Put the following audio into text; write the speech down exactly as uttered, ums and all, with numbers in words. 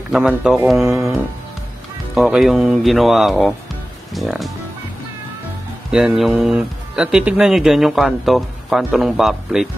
Naman to kung okay yung ginawa ko. Yan. Yan yung, titignan nyo dyan yung kanto, kanto ng backplate.